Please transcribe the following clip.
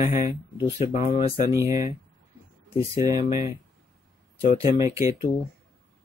है, दूसरे भाव में शनि है, तीसरे में, चौथे में केतु।